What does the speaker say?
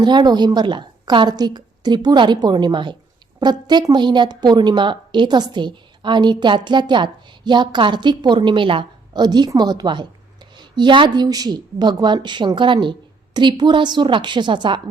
15 नोव्हेंबरला कार्तिक त्रिपुरारी पौर्णिमा आहे. प्रत्येक महिन्यात पौर्णिमा येत असते आणि त्यातल्या त्यात या कार्तिक पौर्णिमेला अधिक महत्त्व आहे. या दिवशी भगवान शंकरांनी त्रिपुरासूर राक्षसाचा